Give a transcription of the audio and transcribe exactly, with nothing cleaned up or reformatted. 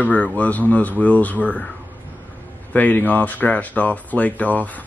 Whatever it was on those wheels were fading off, scratched off, flaked off.